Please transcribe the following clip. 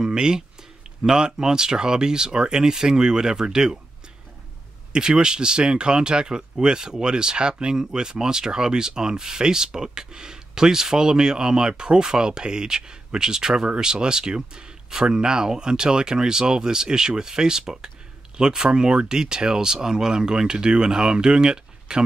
Me, not Monster Hobbies or anything we would ever do. If you wish to stay in contact with what is happening with Monster Hobbies on Facebook, please follow me on my profile page, which is Trevor Ursulescu, for now until I can resolve this issue with Facebook. Look for more details on what I'm going to do and how I'm doing it.